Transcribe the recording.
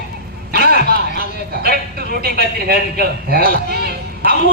ಅಣ್ಣ, ಕರೆಕ್ಟ್ ರೂಟಿಗೆ ಬರ್ತೀನಿ, ಹೇಳಿ ಕೇಳು. ಹೇಳಲ್ಲ. ನಮ್ಮ.